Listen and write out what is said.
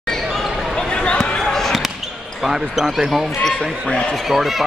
5 is Dante Holmes for St. Francis, guarded by